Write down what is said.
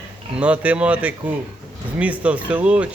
На тематику з міста в село.